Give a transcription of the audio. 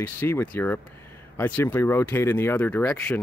See with Europe, I'd simply rotate in the other direction.